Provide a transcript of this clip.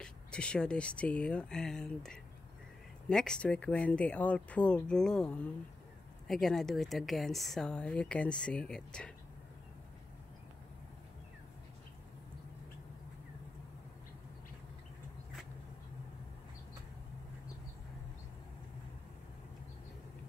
to show this to you, and next week when they all full bloom, I'm gonna do it again so you can see it.